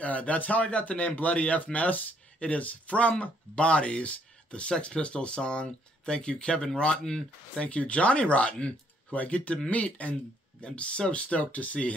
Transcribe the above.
That's how I got the name Bloody F Mess. It is from Bodies, the Sex Pistols song. Thank you, Kevin Rotten. Thank you, Johnny Rotten, who I get to meet and I'm so stoked to see.